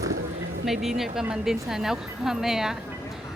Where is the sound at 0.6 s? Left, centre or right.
Centre.